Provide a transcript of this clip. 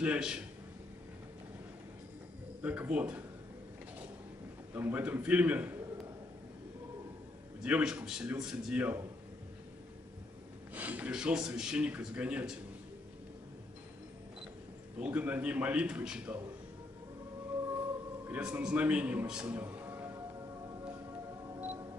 Впечатляюще. Так вот, там в этом фильме в девочку вселился дьявол. И пришел священник изгонять его. Долго над ней молитвы читал, крестным знамением осенял.